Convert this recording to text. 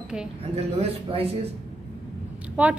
And the lowest prices. What?